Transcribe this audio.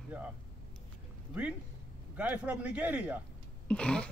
Yeah. Win guy from Nigeria.